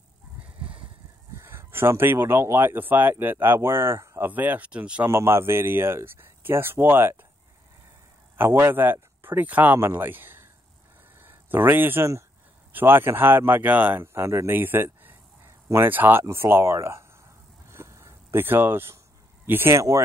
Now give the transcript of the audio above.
Some people don't like the fact that I wear a vest in some of my videos. Guess what? I wear that pretty commonly. The reason? So I can hide my gun underneath it when it's hot in Florida. Because you can't wear